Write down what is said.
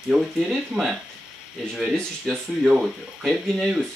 Jauti ritmą? Ir žvėris iš tiesų jautė. O kaipgi nejusi?